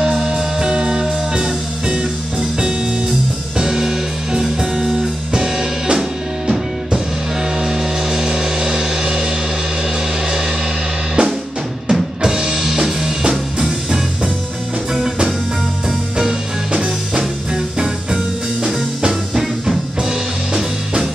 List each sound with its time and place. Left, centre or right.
0.0 s music: centre
11.2 s drum kit: right
11.9 s drum kit: centre
16.2 s music: centre